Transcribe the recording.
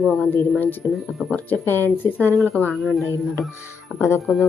പോകാൻ തീരുമാനിച്ചിരിക്കുന്നത്. അപ്പോൾ കുറച്ച് ഫാൻസി സാധനങ്ങളൊക്കെ വാങ്ങാനുണ്ടായിരുന്നു കേട്ടോ. അപ്പോൾ അതൊക്കെ ഒന്ന്